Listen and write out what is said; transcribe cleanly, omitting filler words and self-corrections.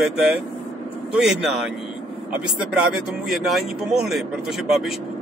To jednání, abyste právě tomu jednání pomohli, protože Babiš